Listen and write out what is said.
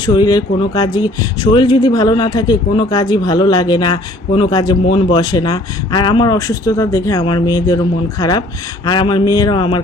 শরীরের কোনো কাজই, শরীর যদি ভালো না থাকে কোনো কাজই ভালো লাগে না, কোনো কাজে মন বসে না। আর আমার অসুস্থতা দেখে আমার মেয়েদেরও মন খারাপ, আর আমার মেয়েরাও আমার।